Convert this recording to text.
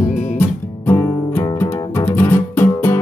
(no speech)